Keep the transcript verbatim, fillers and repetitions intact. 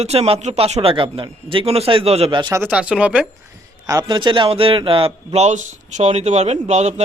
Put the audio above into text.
হচ্ছে মাত্র পাঁচশো টাকা, আপনার যে কোনো সাইজ দেওয়া যাবে, আর সাথে টার্সেল হবে। আর আপনারা চাইলে আমাদের ব্লাউজ সহ নিতে পারবেন। ব্লাউজ আপনার।